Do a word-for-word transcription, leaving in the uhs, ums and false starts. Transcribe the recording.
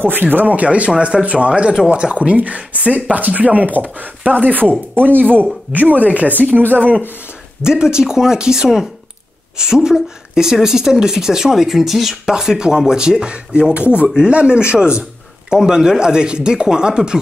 Profil vraiment carré, si on l'installe sur un radiateur water cooling, c'est particulièrement propre. Par défaut, au niveau du modèle classique, nous avons des petits coins qui sont souples et c'est le système de fixation avec une tige parfait pour un boîtier, et on trouve la même chose en bundle avec des coins un peu plus